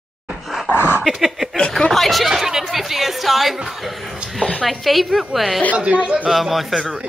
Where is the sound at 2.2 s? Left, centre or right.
Centre.